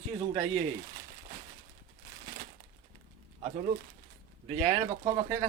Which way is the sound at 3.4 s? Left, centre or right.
Right.